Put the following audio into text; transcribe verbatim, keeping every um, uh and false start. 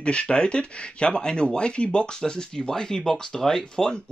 Gestaltet. Ich habe eine WiFi-Box, das ist die WiFi-Box drei von